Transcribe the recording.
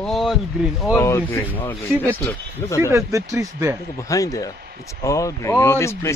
All green, all green. Green, all green. See Just look at that. see the trees there. Look behind there. It's all green. You know, this place.